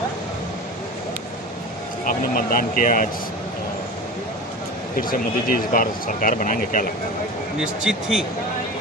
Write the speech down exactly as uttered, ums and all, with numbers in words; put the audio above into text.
आपने मतदान किया आज, फिर से मोदी जी इस बार सरकार बनाएंगे, क्या लगता है? निश्चित ही।